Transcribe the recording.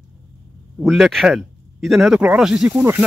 ولا كحال. إذا هذوك العراش اللي تيكونوا حنا.